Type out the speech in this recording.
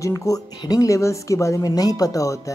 जिनको heading levels के बारे में नहीं पता होता।